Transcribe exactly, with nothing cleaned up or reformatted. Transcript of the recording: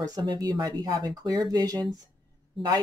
Some of you might be having clear visions, night.